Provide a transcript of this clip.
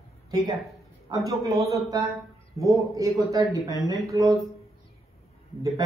ठीक है। अब जो क्लॉज होता है वो एक होता है डिपेंडेंट क्लॉज।